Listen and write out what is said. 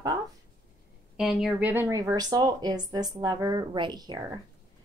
Off. And your ribbon reversal is this lever right here.